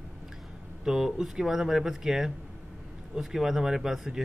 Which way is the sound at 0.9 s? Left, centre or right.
Centre.